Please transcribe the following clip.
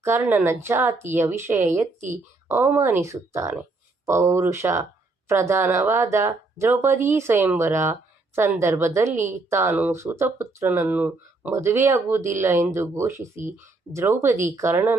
ಕರ್ಣನ ಜಾತಿಯ ವಿಷಯ ಎತ್ತಿ ಅವಮಾನಿಸುತ್ತಾನೆ. ಪೌರುಷ ಪ್ರಧಾನವಾದ ದ್ರೌಪದೀ ಸ್ವಯಂವರ ಸಂದರ್ಭದಲ್ಲಿ ತಾನು ಸೂತಪುತ್ರನನ್ನು ಮದುವೆಯಾಗುವುದಿಲ್ಲ ಎಂದು ಘೋಷಿಸಿ ದ್ರೌಪದಿ ಕರ್ಣನ.